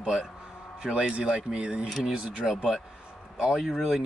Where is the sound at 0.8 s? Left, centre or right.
Centre.